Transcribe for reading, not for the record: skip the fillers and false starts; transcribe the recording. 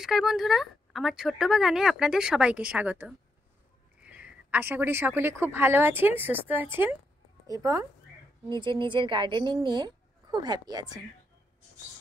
নমস্কার বন্ধুরা, আমার ছোট্ট বাগানে আপনাদের সবাইকে স্বাগত। আশা করি সকলে খুব ভালো আছেন, সুস্থ আছেন এবং নিজের নিজের গার্ডেনিং নিয়ে খুব হ্যাপি আছেন।